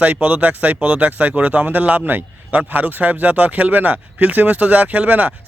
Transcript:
চাই, পদত্যাগ চাই, পদত্যাগ চাই করে তো আমাদের লাভ নাই। কারণ ফারুক সাহেব যা তো আর খেলবে না, ফিল সিমন্স তো যা আর খেলবে না।